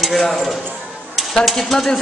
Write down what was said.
Sir कितना दिन?